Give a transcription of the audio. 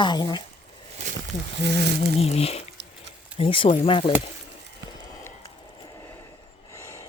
นะ นี่นี่นี่ อันนี้สวยมากเลย